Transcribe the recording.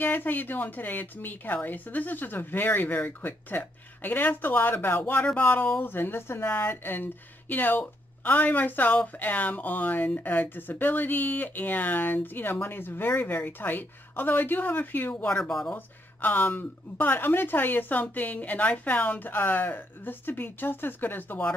Guys, how you doing today? It's me, Kelly. So this is just a very, very quick tip. I get asked a lot about water bottles and this and that, and you know, I myself am on a disability, and you know, money's very, very tight, although I do have a few water bottles. But I'm going to tell you something, and I found this to be just as good as the water